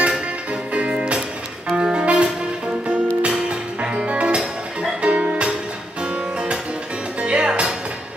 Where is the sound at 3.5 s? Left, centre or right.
Right.